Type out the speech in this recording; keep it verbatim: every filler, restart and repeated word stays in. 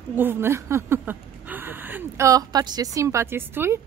Główny. O, patrzcie, Simbad jest tu.